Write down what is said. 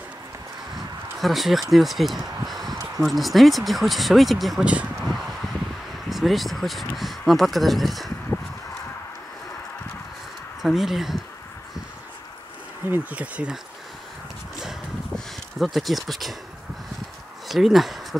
Хорошо ехать на велосипеде. Можно остановиться где хочешь, выйти где хочешь. Смотреть, что хочешь. Лампадка даже горит. Фамилия. И венки, как всегда. А тут такие спуски. Если видно,